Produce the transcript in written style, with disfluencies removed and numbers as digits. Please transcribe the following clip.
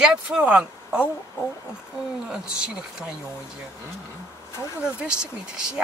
Jij hebt voorrang. Oh, een zielig klein jongetje. Oh, maar dat wist ik niet. Ik zie